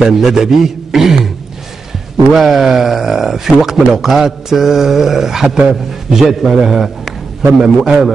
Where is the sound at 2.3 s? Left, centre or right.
Centre.